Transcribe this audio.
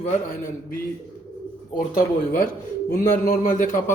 Var. Aynen, bir orta boyu var. Bunlar normalde kapalı.